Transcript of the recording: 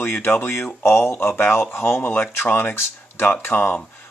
www.allabouthomeelectronics.com.